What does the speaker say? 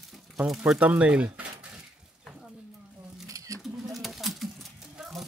Pang for thumbnail.